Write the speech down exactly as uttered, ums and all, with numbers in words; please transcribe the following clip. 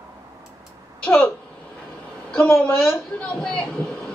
Truck. Come on, man. You know what?